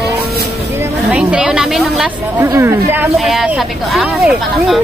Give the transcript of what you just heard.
Yung trio namin nung last. Kaya sabi ko, ah, siya pala to.